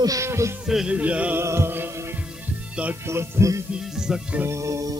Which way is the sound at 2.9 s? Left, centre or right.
Right.